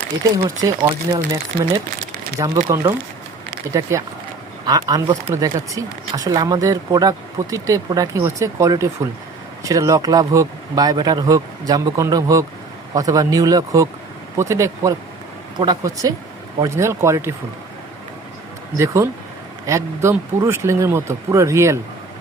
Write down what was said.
এটাই হচ্ছে original ম্যাক্সম্যানের jumbo condom. এটাকে আনবক্স করে দেখাচ্ছি। আসলে আমাদের প্রোডাক্ট, প্রতিটা প্রোডাক্টই হচ্ছে কোয়ালিটি ফুল। সেটা লক লাভ হোক, বাই ব্যাটার হোক, জাম্বো কন্ডম হোক অথবা নিউ লক হোক, প্রতিটা প্রোডাক্ট হচ্ছে অরিজিনাল কোয়ালিটি ফুল। দেখুন, একদম পুরুষ লিঙ্গের মতো, পুরো রিয়েল।